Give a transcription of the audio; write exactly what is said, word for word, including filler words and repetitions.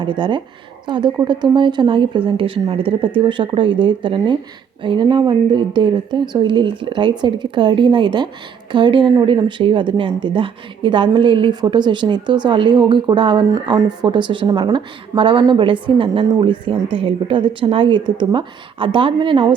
ಮಾಡಿದ್ದಾರೆ. ಸೊ ಅದು ಕೂಡ ತುಂಬಾ ಚೆನ್ನಾಗಿ ಪ್ರೆಸೆಂಟೇಷನ್ ಮಾಡಿದ್ದಾರೆ. ಪ್ರತಿ ವರ್ಷ ಕೂಡ ಇದೇ ಥರನೇ ಏನನ್ನ ಒಂದು ಇದ್ದೇ ಇರುತ್ತೆ. ಸೊ ಇಲ್ಲಿ ರೈಟ್ ಸೈಡ್ಗೆ ಕರಡಿನ ಇದೆ. ಕರಡಿನ ನೋಡಿ ನಮ್ಮ ಶ್ರೇಯು ಅದನ್ನೇ ಅಂತಿದ್ದ. ಇದಾದಮೇಲೆ ಇಲ್ಲಿ ಫೋಟೋ ಸೆಷನ್ ಇತ್ತು. ಸೊ ಅಲ್ಲಿ ಹೋಗಿ ಕೂಡ ಅವನು ಅವನು ಫೋಟೋ ಸೆಷನ್ ಮಾಡೋಣ, ಮರವನ್ನು ಬೆಳೆಸಿ ನನ್ನನ್ನು ಉಳಿಸಿ ಅಂತ ಹೇಳಿಬಿಟ್ಟು ಅದು ಚೆನ್ನಾಗಿ ಇತ್ತು ತುಂಬ. ಅದಾದಮೇಲೆ ನಾವು.